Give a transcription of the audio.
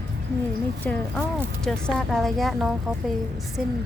นี่ไม่เจออ้อเจอซากอารยะน้องเขาไปสิ้น